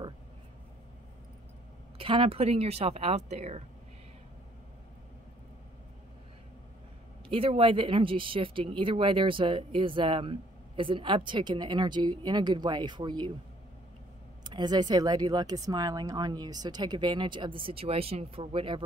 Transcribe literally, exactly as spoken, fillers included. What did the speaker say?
Kind of putting yourself out there. Either way, the energy is shifting. Either way, there's a is um is an uptick in the energy in a good way for you. As I say, Lady Luck is smiling on you. So take advantage of the situation for whatever.